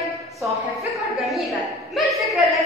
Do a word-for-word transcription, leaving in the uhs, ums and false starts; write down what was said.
صاحب فكر جميلة. ما الفكرة التي